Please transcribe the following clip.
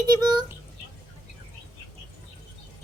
দিব।